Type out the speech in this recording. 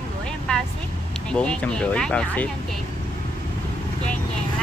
Em bao ship. 450 bao ship.